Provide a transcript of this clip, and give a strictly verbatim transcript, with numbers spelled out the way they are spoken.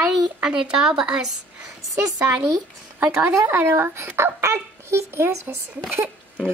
On a doll, but us. Society. I got it. Oh, and his ears missing.